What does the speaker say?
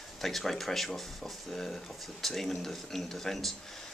Takes great pressure off the team and the defence.